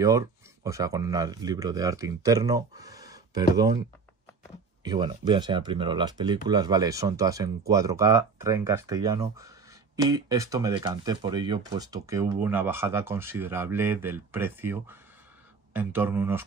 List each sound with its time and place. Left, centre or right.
0.7 s speech: centre
4.8 s speech: centre